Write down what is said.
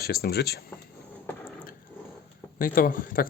Się z tym żyć. No i to tak.